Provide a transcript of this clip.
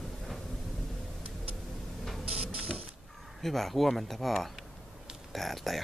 Hyvää huomenta vaan täältä ja